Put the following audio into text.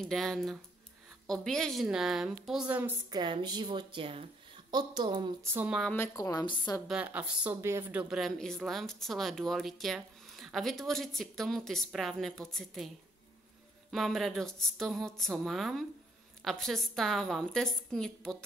Den. O běžném pozemském životě, o tom, co máme kolem sebe a v sobě, v dobrém i zlém, v celé dualitě a vytvořit si k tomu ty správné pocity. Mám radost z toho, co mám, a přestávám tesknit po